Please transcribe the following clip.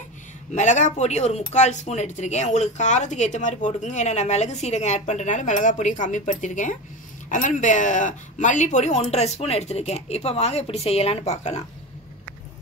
மிளகா பொடி ஒரு 3/4 ஸ்பூன் எடுத்திருக்கேன். உங்களுக்கு காரத்துக்கு ஏற்ற மாதிரி போட்டுக்கோங்க. ஏன்னா நான் மிளகு சீரகம் ஆட் பண்ணுறதுனால மிளகா பொடியை கம்மிப்படுத்திருக்கேன். அது மாதிரி மல்லிப்பொடி 1.5 ஸ்பூன் எடுத்திருக்கேன். இப்போ வாங்க எப்படி செய்யலான்னு பார்க்கலாம்.